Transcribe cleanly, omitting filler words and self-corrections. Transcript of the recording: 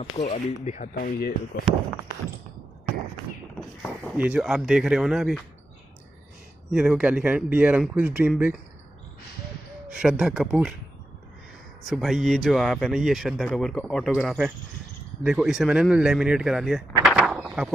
आपको अभी दिखाता हूँ। ये रुको, ये जो आप देख रहे हो ना अभी, ये देखो क्या लिखा है, dear Ankush dream big Shraddha Kapoor. So भाई ये जो आप है ना, ये श्रद्धा कपूर का ऑटोग्राफ है। देखो इसे मैंने ना लेमिनेट करा लिया है। आपको।